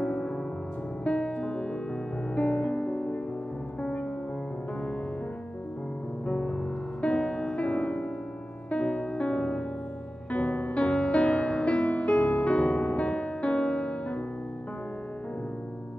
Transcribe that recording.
(no speech)